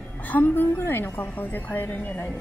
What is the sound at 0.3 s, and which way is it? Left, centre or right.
A woman's voice, left.